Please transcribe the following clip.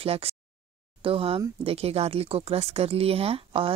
Flex. तो हम देखिए गार्लिक को क्रश कर लिए हैं और।